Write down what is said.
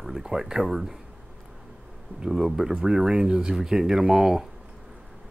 Really quite covered. Do a little bit of rearranging, see if we can't get them all.